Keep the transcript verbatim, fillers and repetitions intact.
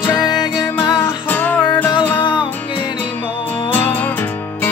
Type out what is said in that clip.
Dragging my heart along anymore.